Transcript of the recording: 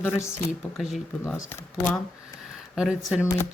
Росії, покажіть, будь ласка, план рыцарь.